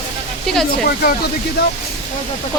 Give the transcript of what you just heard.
ঠিক আছে। কালারটা দেখিয়ে দাও।